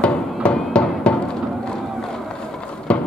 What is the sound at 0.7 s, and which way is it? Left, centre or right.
Music, left.